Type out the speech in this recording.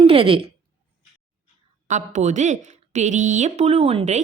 நின்றது. அப்போது பெரிய புழு ஒன்றை.